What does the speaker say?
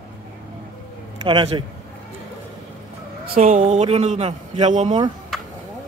Oh, Nancy. So what do you want to do now? You have one more?